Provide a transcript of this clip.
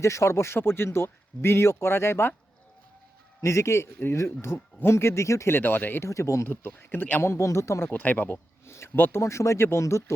নিজের সর্বস্ব পর্যন্ত বিনিয়োগ করা যায় বা নিজেকে হুমকির দিকেও ঠেলে দেওয়া যায়। এটা হচ্ছে বন্ধুত্ব। কিন্তু এমন বন্ধুত্ব আমরা কোথায় পাবো? বর্তমান সময়ের যে বন্ধুত্ব।